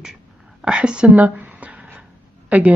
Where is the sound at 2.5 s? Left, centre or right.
Centre.